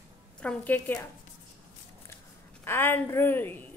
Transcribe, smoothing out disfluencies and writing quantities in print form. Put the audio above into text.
From KKR. Andrew.